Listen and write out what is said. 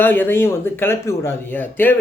எதையும் வந்து கிளப்பி விடாதீங்க. தேவை.